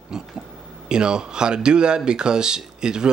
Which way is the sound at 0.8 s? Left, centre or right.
Right.